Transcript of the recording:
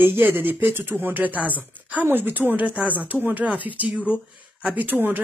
Year dem dey pay 200,000. How much be 200,000? 250 euro? Abi 200.